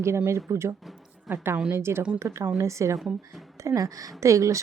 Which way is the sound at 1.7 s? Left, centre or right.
Right.